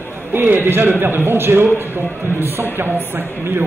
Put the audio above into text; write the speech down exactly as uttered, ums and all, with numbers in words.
Et déjà le père de Vangelo qui compte plus de cent quarante-cinq mille euros.